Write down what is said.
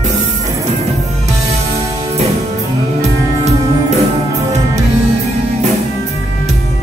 Junto a mí.